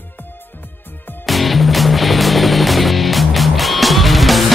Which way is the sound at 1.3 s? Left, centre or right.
Centre.